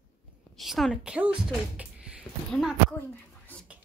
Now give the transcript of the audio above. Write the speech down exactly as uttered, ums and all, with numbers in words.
She's on a kill streak. You're not going.